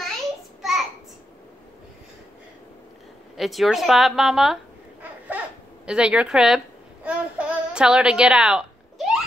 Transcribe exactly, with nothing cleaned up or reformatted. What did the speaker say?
My spot. It's your spot, Mama? Is that your crib? Uh-huh. Tell her to get out.